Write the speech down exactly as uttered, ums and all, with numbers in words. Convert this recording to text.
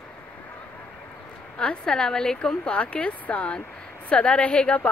अस्सलाम वालेकुम पाकिस्तान, सदा रहेगा।